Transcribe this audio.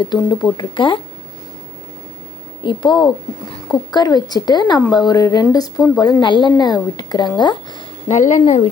துண்டு போட்டிருக்கேன். இப்போது குக்கர் வச்சுட்டு நம்ம ஒரு 2 ஸ்பூன் போல் நல்லெண்ணெய் விட்டுக்கிறேங்க. நல்லெண்ணெய்.